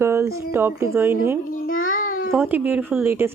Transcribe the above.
Girls top design है, बहुत ही beautiful latest.